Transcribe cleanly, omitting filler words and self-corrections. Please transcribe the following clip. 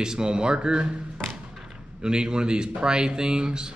A small marker. You'll need one of these pry things.